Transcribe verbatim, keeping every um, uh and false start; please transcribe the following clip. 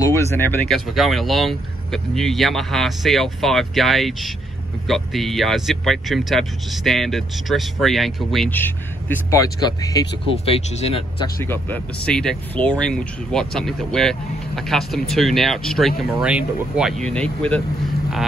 Lures and everything as we're going along. We've got the new Yamaha C L five gauge. We've got the uh, zip weight trim tabs, which is standard, stress-free anchor winch. This boat's got heaps of cool features in it. It's actually got the, the SeaDek flooring, which is what something that we're accustomed to now at Streaker Marine, but we're quite unique with it. Uh,